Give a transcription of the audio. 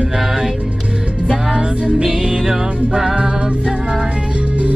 Night. That's the meaning about the light.